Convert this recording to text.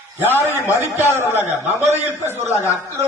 யாரையும் மதிக்காதவர்களாக, மமதையில் பேசுபவர்களாக, அக்கிரம.